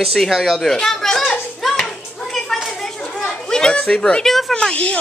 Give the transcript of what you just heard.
Me see how y'all do it. No, look if I can measure Brooke. Let's see Brooke. We do it from our heel.